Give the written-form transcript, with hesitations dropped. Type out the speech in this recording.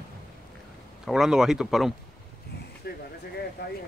Está volando bajito el palomo. Sí, parece que está ahí.